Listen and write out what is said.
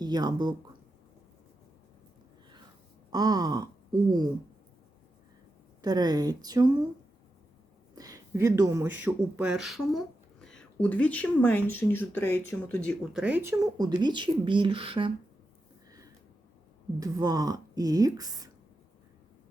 Яблук. А у третьому відомо, що у першому удвічі менше, ніж у третьому, тоді у третьому удвічі більше. 2х.